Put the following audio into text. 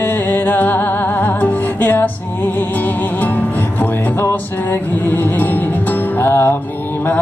Y así puedo seguir a mi.